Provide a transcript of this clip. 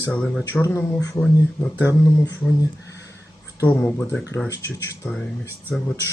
Але на чорному фоні, на темному фоні в тому буде краще читаємість. Це от.